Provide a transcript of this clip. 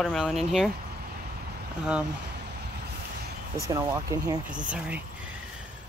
Watermelon in here. Just gonna walk in here because it's already.